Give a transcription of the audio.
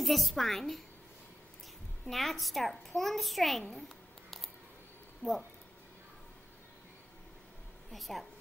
This one. Now let's start pulling the string. Whoa. Watch out.